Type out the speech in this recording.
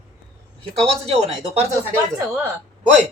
हे कवाचं जेवण आहे? दुपारचं, संध्याकाळचं? दुपारचं हो. होय.